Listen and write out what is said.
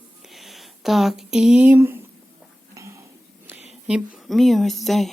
Так, і мій ось цей.